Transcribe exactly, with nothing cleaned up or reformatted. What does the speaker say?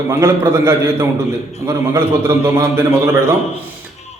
మంగళప్రదంగా జీవితం ఉంటుంది. అందుకని మంగళసూత్రంతో మనం దీన్ని మొదలు పెడదాం.